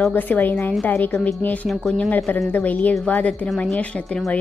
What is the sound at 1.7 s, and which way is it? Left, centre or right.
Speech, centre.